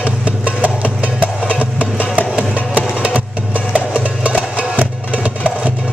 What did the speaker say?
(no speech)